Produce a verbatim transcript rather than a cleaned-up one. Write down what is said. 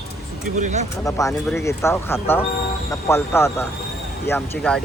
सुकीपुरी ना. आता पाणीपुरी घेताव, खाताव ना पलता. आता ही आमची गाडी.